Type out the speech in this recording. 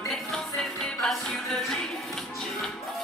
Mais on s'était pas sûr de lui.